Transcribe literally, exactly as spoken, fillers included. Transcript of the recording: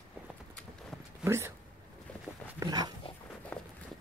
Бързо. Браво.